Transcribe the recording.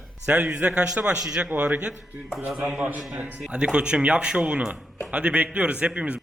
Sen yüzde kaçta başlayacak o hareket? Birazdan başlayacak. Hadi koçum, yap şovunu. Hadi bekliyoruz hepimiz.